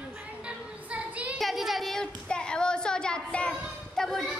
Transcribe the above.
जल्दी जल्दी उठते हैं, वो सो जाते हैं तब।